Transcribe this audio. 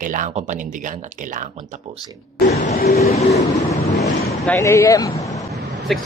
Kailangan kong panindigan at kailangan kong tapusin. 9 a.m. 6.